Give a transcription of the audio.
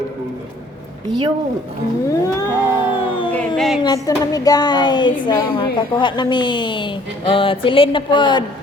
Yung. Okay, next. Ato na mi, guys. So, makakuha na mi. Oh, silid na pod.